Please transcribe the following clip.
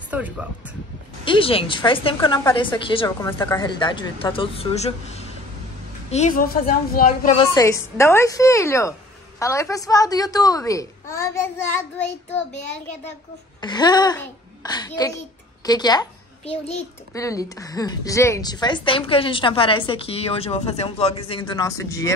Estou de volta. E, gente, faz tempo que eu não apareço aqui, já vou começar com a realidade, tá todo sujo. E vou fazer um vlog pra vocês. Dá oi, filho! Fala oi, pessoal do YouTube! Oi, pessoal do YouTube, Piolito. Que que é? Pirulito. Pirulito. Gente, faz tempo que a gente não aparece aqui. Hoje eu vou fazer um vlogzinho do nosso dia.